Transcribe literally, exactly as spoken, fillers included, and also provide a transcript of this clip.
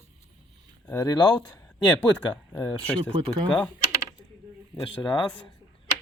E, Reload. Nie, płytka. E, sześć to jest płytka. płytka. Jeszcze raz.